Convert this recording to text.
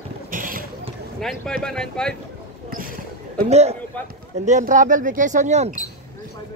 9-5 ba? 9-5? Hindi. Hindi yan travel, vacation yun.